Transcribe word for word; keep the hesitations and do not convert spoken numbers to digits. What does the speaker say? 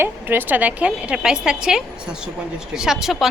ড্রেসটা দেখেন, এটার প্রাইস থাকছে সাতশো পঞ্চাশ টাকা। সাতশো।